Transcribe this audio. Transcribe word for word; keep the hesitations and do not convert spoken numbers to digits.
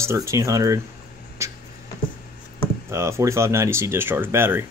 thirteen hundred uh, forty-five ninety C discharge battery.